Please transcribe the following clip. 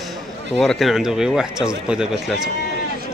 هو راه كان عنده غير واحد، تصدقوا دابا ثلاثة.